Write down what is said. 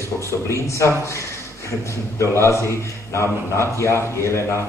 Soblinca dolazi nam Natja Jelena.